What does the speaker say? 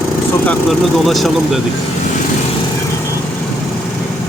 Sokaklarını dolaşalım dedik.